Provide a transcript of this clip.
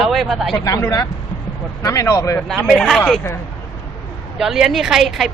เว้ยภาษา กดน้ำดูนะ น้ำไม่ออกเลย กดน้ำไม่ได้ หยอดเหรียญนี่ใครใคร